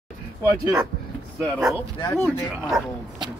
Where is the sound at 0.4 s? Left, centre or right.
Centre.